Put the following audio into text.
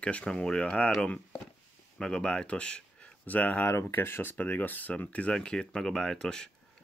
Cache memória 3 megabájtos, az L3 cache az pedig azt hiszem 12 megabájtos.